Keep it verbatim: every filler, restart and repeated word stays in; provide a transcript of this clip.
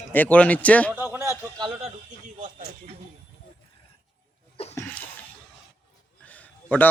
এ করে নিচ্ছে। ওটা।